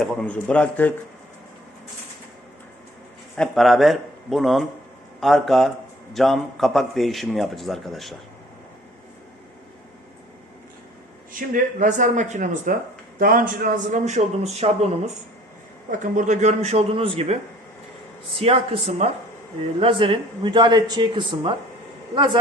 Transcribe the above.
Telefonumuzu bıraktık. Hep beraber bunun arka cam kapak değişimini yapacağız arkadaşlar. Şimdi lazer makinamızda daha önceden hazırlamış olduğumuz şablonumuz, bakın burada görmüş olduğunuz gibi siyah kısım var. Lazerin müdahale edeceği kısım var. Lazer